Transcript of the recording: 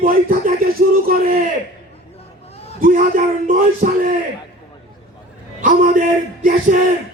বৈঠা থেকে শুরু করে 2009 সালে আমাদের দেশের।